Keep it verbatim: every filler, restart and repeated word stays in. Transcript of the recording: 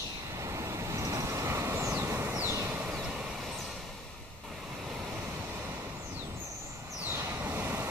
(no speech)